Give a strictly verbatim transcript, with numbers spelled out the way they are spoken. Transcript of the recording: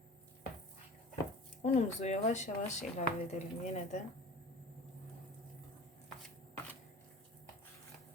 Unumuzu yavaş yavaş ilave edelim yine de.